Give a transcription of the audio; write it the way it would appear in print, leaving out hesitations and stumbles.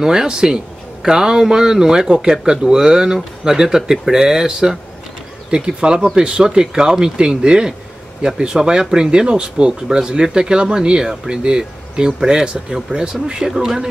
Não é assim. Calma, não é qualquer época do ano, não adianta ter pressa. Tem que falar para a pessoa ter calma, entender, e a pessoa vai aprendendo aos poucos. O brasileiro tem aquela mania, aprender, tenho pressa, tenho pressa, não chega a lugar nenhum.